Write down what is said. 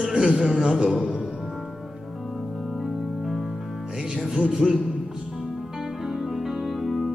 Ancient footprints.